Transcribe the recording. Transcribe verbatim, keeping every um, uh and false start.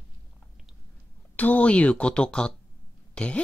どういうことかって？